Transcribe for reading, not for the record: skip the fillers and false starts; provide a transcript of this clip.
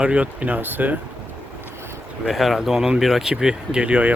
Marriott binası ve herhalde onun bir rakibi geliyor.